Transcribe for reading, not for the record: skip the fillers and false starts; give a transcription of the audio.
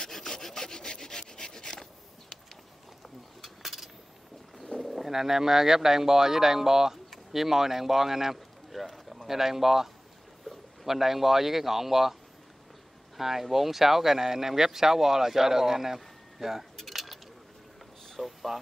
Cái này anh em ghép đan bo với đan bo với môi nàng bo nha anh em. Cái đan bo bên đan bo với cái ngọn bo 2 4 6, cây này anh em ghép 6 bo là chơi được nha anh em. Dạ. Số 8.